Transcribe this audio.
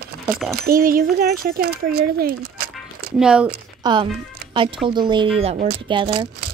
Let's go. David, you forgot to check out for your thing. No, I told the lady that we're together.